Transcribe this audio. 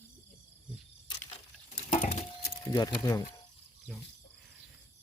สุดยอดครับพี่น้อง